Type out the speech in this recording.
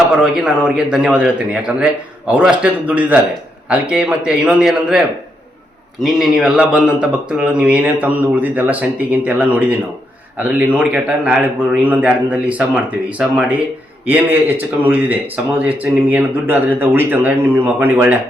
ಪರವಾಗಿ ನಾನು ಅವರಿಗೆ ಧನ್ಯವಾದ ಹೇಳ್ತೇನೆ. ಯಾಕಂದರೆ ಅವರು ಅಷ್ಟೇ ದುಡಿದಿದ್ದಾರೆ. ಅದಕ್ಕೆ ಮತ್ತು ಇನ್ನೊಂದು ಏನಂದರೆ, ನಿನ್ನೆ ನೀವೆಲ್ಲ ಬಂದಂಥ ಭಕ್ತರುಗಳು ನೀವೇನೇನು ತಂದು ಉಳಿದಿದ್ದೆಲ್ಲ ಸಂತಿ ಗಿಂತಿ ಎಲ್ಲ ನೋಡಿದ್ದೀವಿ ನಾವು. ಅದರಲ್ಲಿ ನೋಡ್ಕೆಟ ನಾಳೆ ಇನ್ನೊಂದು 2 ದಿನದಲ್ಲಿ ಹಿಸಾಬ್ ಮಾಡ್ತೀವಿ. ಹಿಸಾಬ್ ಮಾಡಿ ಏನು ಹೆಚ್ಚು ಕಮ್ಮಿ ಉಳಿದಿದೆ, ಸಮಾಜ ಹೆಚ್ಚು ನಿಮ್ಗೇನು ದುಡ್ಡು ಅದರಿಂದ ಉಳಿತಂದ್ರೆ ನಿಮ್ಮ ಅಕೌಂಟಿಗೆ ಒಳ್ಳೆ.